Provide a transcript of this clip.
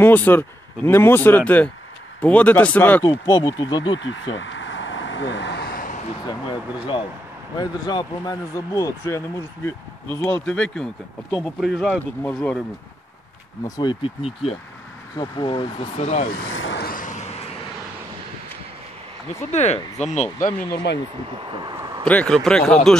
Мусор, не мусорити, поводити себе. Карту побуту дадуть і все. І це моя держава. Моя держава про мене забула, що я не можу собі дозволити викинути. А потім поприїжджаю тут мажорами на свої пікніки. Все позасирають. Не ходи за мною, дай мені нормально собі тут. Прикро, прикро, дуже.